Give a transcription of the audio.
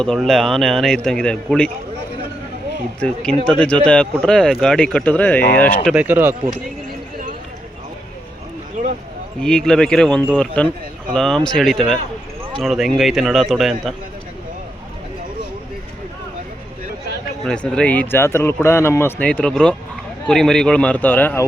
ಒಳ್ಳೆ ಆನೆ ಆನೆ ಇದ್ದಂಗಿದೆ ಗುಳಿ. ಇದಕ್ಕಿಂತದ ಜೊತೆ ಹಾಕ್ಬಿಟ್ರೆ, ಗಾಡಿ ಕಟ್ಟಿದ್ರೆ ಎಷ್ಟು ಬೇಕಾದ್ರೂ ಹಾಕ್ಬೋದು. ಈಗಲೇ ಬೇಕಿದ್ರೆ 1.5 ಟನ್ ಆರಾಮ್ಸೆ ಎಳಿತವೆ. ನೋಡೋದು ಹೆಂಗೈತೆ ನಡ ತೊಡೆ ಅಂತ. ನೋಡಿ ಸ್ನೇಹಿತರೆ, ಈ ಜಾತ್ರೆಲ್ಲೂ ಕೂಡ ನಮ್ಮ ಸ್ನೇಹಿತರೊಬ್ಬರು ಕುರಿ ಮರಿಗಳು ಮಾರ್ತವ್ರೆ.